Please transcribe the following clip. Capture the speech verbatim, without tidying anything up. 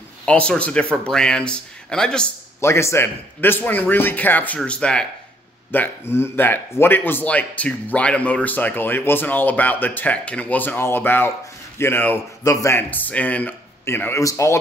All sorts of different brands. And I just, like I said, this one really captures that, that, that what it was like to ride a motorcycle. It wasn't all about the tech, and it wasn't all about, you know, the vents, and, you know, it was all